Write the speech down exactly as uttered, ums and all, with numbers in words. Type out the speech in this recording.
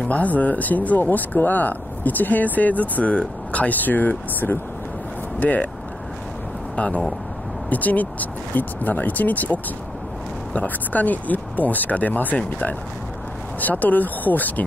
まず、心臓もしくはいち編成ずつ回収する。で、あの、いちにち、なんだ、いちにちおき。だからふつかにいっぽんしか出ませんみたいな。シャトル方式。